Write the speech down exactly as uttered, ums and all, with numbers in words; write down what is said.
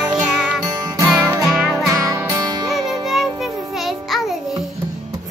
Yeah, wow, wow, wow. This is.